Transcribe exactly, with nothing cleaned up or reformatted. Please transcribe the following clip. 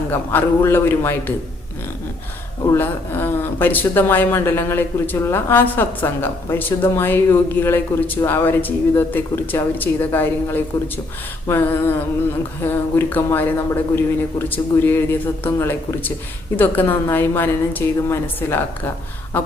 അറിവുള്ളവരുമായിട്ട് ഉള്ള പരിശുദ്ധമായ മണ്ഡലങ്ങളെക്കുറിച്ചുള്ള ആ സത്സംഗം, പരിശുദ്ധമായ യോഗികളെക്കുറിച്ചും അവരെ ജീവിതത്തെക്കുറിച്ച്, അവർ ചെയ്ത കാര്യങ്ങളെക്കുറിച്ചും, ഗുരുക്കന്മാരെ, നമ്മുടെ ഗുരുവിനെക്കുറിച്ച്, ഗുരു എഴുതിയ തത്വങ്ങളെക്കുറിച്ച്, ഇതൊക്കെ നന്നായി മനനം ചെയ്ത് മനസ്സിലാക്കുക.